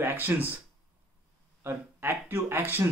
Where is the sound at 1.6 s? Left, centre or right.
Right.